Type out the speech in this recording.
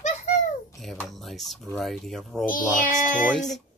They have a nice variety of Roblox toys.